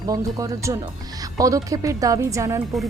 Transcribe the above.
বন্ধ করার জন্য পদক্ষেপের দাবি জানান।